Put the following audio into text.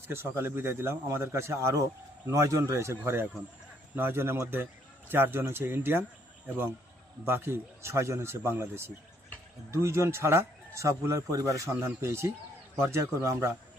আজকে সকালে বিদায় দিলাম। আমাদের কাছে আরও 9 জন রয়েছে ঘরে এখন। 9 জনের মধ্যে 4 জন হচ্ছে ইন্ডিয়ান এবং বাকি 6 জন হচ্ছে বাংলাদেশি। 2 জন ছাড়া সবগুলোর পরিবারের সন্ধান পেয়েছি। পর্যায়ক্রমে আমরা